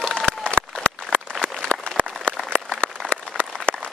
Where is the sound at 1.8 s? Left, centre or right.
Right.